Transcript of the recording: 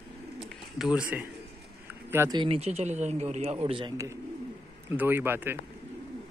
दूर से, या तो ये नीचे चले जाएंगे और या उड़ जाएंगे, दो ही बातें।